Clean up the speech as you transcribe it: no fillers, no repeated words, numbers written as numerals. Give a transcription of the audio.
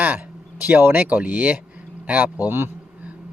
เที่ยวในเกาหลีนะครับผม